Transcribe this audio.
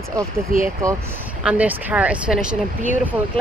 Of the vehicle, and this car is finished in a beautiful